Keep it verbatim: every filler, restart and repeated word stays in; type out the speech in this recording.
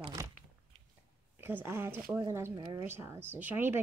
Because I had to organize my reverse holos. So Shiny.